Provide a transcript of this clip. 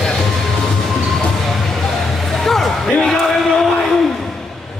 Here we go, everyone.